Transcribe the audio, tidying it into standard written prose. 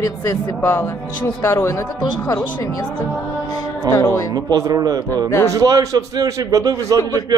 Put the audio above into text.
Принцессы бала. Почему второе? Ну, это тоже хорошее место. Второе. Ну, поздравляю. Да. Ну, желаю, чтобы в следующем году вы заняли.